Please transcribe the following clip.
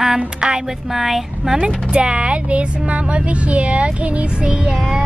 I'm with my mum and dad. There's mum over here. Can you see? Yeah.